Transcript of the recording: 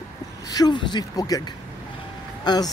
שוב זה התפוגג. אז.